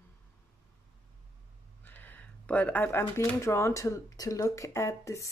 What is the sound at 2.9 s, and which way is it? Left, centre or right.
Speech, left.